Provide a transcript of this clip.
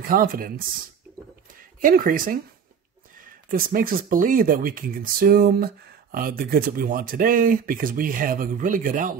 Confidence increasing. This makes us believe that we can consume the goods that we want today because we have a really good outlook.